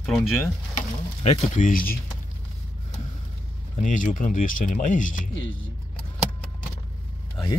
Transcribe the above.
Prądzie? A jak to tu jeździ? A nie jeździ, bo prądu jeszcze nie ma. A jeździ. Jeździ. A